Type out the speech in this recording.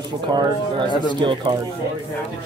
Card, that's a skill card.